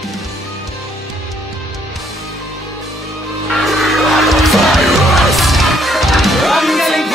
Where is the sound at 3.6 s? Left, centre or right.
Centre.